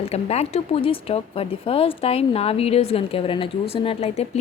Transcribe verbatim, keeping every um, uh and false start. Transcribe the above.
Welcome back to Pooji's Talk. For the first time నా videos కనుక ఎవరైనా చూస్తున్నట్లయితే.